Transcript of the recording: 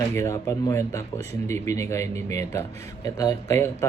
Pinaghirapan mo yan tapos hindi binigay ni Meta. Kaya.